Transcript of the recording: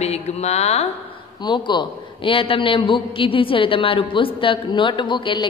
બેગમાં મૂકો. અહીંયા તમને બુક કીધી છે એટલે તમારું પુસ્તક, નોટબુક એટલે.